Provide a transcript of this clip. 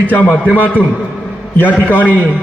च्या माध्यमातून या ठिकाणी.